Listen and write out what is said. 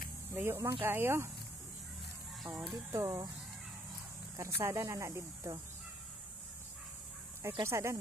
Layo man kaayo. Oh, dito. Karsada na na dito. Ay, karsada.